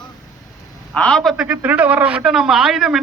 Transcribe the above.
ஆபத்துக்கு திருட வர்றவங்கிட்ட நம்ம ஆயுதம்.